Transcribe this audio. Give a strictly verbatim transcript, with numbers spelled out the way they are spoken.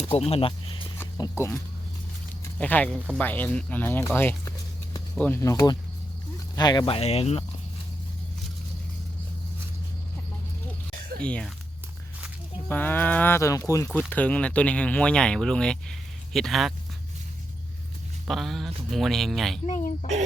กลมเพิ่นวะ กลมๆคล้ายๆกับใบอันนั้นยังก็เฮ้ย คุณน้องคุณ คล้ายกับใบอัน อีหยัง ป้าตัวน้องคุณคุดถึงนะตัวนี้แหงหัวใหญ่บ่ลุงเอ้ยเฮ็ดฮัก ป้าตัวหัวนี่แหงใหญ่ แม่ยังตก